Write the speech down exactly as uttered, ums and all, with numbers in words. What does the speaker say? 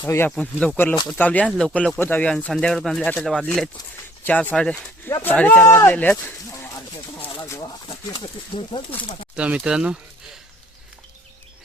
जाऊया आपण लवकर लवकर चालूया, लवकर लवकर जाऊया. आणि संध्याकाळ पण आता वाजलेले आहेत चार, साडे साडेचार वाजलेले आहेत. तर मित्रांनो.